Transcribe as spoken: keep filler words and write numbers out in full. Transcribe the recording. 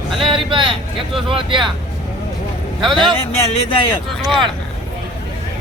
અલે હરીભાઈ, એકસો સોળ થયા. મેં લીધા એક. એકસો સોળ.